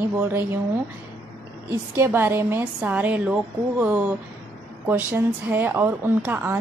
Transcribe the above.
बोल रही हूँ। इसके बारे में सारे लोग को क्वेश्चंस है और उनका।